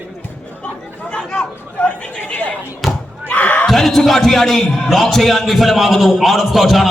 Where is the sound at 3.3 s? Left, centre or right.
Left.